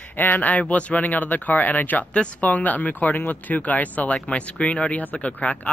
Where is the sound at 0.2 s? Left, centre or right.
Left.